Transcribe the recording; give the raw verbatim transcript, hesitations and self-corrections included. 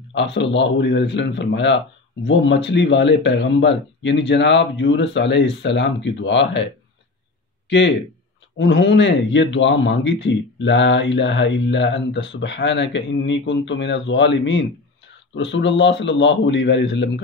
आप सल्लल्लाहु अलैहि वसल्लम ने फरमाया, वो मछली वाले पैगंबर यानी जनाब यूनुस अलैहिस्सलाम की दुआ है कि उन्होंने ये दुआ मांगी थी, ला इलाहा इल्ला अंत सुब्हानक इन्नी कुन्तु मिनज़ ज़ालिमीन। तो रसूलुल्लाह सल्लल्लाहु अलैहि वसल्लम।